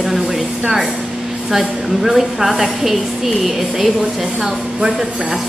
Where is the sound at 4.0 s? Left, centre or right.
Centre.